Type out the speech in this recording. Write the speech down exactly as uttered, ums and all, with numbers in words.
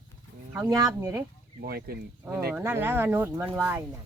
เขายาบอยู่เด้ บ่ให้ขึ้น เออนั่นแหละมนุษย์มันวายน่ะ